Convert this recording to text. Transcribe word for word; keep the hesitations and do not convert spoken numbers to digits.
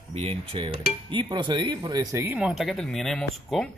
Bien chévere. Y procedí, seguimos hasta que terminemos con